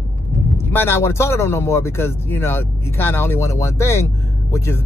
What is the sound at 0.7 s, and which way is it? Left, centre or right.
Speech, centre.